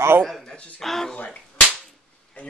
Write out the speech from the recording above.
Oh. That's just gonna go like.